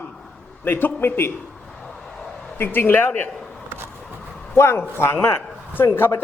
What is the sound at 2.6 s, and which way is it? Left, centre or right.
Speech, left.